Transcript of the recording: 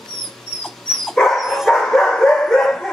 (no speech)